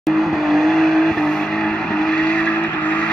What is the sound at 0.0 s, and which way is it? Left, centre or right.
Vehicle, centre.